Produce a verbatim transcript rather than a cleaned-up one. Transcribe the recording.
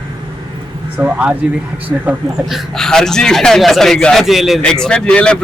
So RGV action ఎలా ఉంది? RGV అసలు expect చేయలేదు. ఎక్స్పెక్ట్ చేయలేదు.